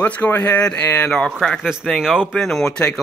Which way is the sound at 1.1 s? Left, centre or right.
Centre.